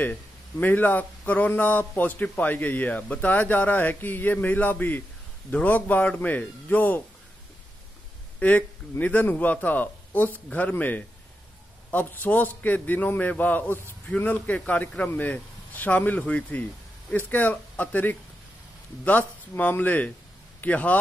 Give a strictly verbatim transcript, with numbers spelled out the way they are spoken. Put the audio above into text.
महिला corona positive पाई गई है। बताया जा रहा है कि ये महिला भी धड़ोग वार्ड में जो एक निधन हुआ था उस घर में अफसोस के दिनों में वह उस फ्यूनरल के कार्यक्रम में शामिल हुई थी। इसके अतिरिक्त दस मामले किहार।